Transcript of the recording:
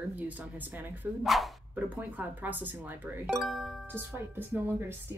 Used on Hispanic food, but a point cloud processing library. To swipe is no longer to steal.